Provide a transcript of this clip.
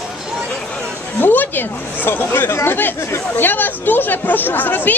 Буде? Ну, я вас дуже прошу, зробіть.